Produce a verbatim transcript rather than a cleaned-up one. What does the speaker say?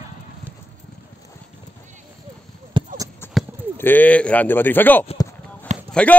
Sì, grande Patrizio, fai go! Fai go!